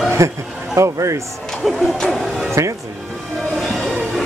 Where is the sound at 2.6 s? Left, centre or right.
Right.